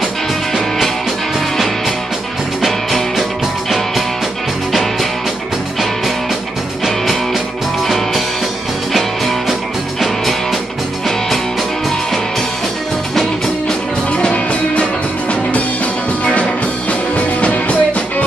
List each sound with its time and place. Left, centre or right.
2.6 s music: centre
7.8 s music: centre
13.1 s music: centre
14.1 s music: left
17.4 s music: left